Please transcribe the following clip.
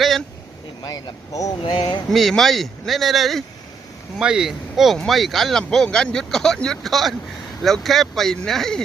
เรียน นี่ไม่ลำโพงเลย มีไหมไหนไหนไหน ไม่โอ้ไม่กันลำโพงกันหยุดก่อนหยุดก่อนแล้วแค่ไปไหน